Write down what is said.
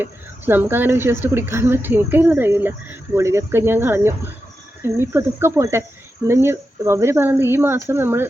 പക്ഷെ നമുക്കങ്ങനെ വിശ്വസിച്ച് കുടിക്കാൻ പറ്റും, എനിക്കതിനുള്ള ധൈര്യമില്ല. ഗുളികയൊക്കെ ഞാൻ കളഞ്ഞു. ഇനിയിപ്പോൾ ഇതൊക്കെ പോട്ടെ, ഇന്നിനി അവർ പറയുന്നത് ഈ മാസം നമ്മൾ.